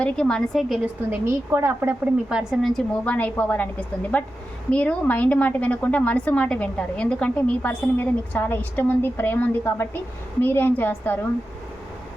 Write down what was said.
చివరికి మనసే గెలుస్తుంది. మీకు కూడా అప్పుడప్పుడు మీ పర్సన్ నుంచి మూవ్ ఆన్ అయిపోవాలనిపిస్తుంది. బట్ మీరు మైండ్ మాట వినకుండా మనసు మాట వింటారు. ఎందుకంటే మీ పర్సన్ మీద మీకు చాలా ఇష్టం ఉంది, ప్రేమ ఉంది కాబట్టి మీరేం చేస్తారు?